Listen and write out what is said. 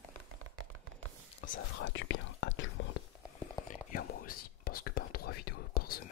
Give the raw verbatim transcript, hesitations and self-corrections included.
Ça fera du bien à tout le monde et à moi aussi, parce que ben, trois vidéos par semaine.